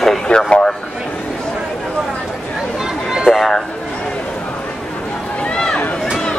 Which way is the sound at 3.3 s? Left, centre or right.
Centre.